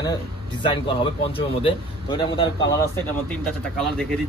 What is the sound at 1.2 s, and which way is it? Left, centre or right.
Speech, centre.